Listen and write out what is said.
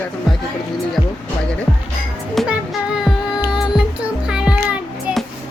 এখন বাইকে করে দুজনে যাবো বাজারে। বাবা, আমার খুব ভালো লাগছে।